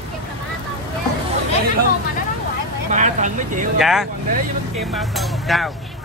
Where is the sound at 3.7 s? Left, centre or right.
Centre.